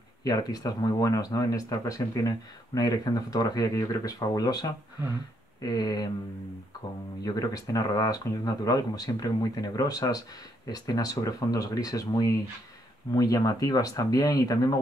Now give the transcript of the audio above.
Y artistas muy buenos, ¿no? En esta ocasión tiene una dirección de fotografía que yo creo que es fabulosa. Con, yo creo que escenas rodadas con luz natural, como siempre, muy tenebrosas, escenas sobre fondos grises muy, muy llamativas también, y también me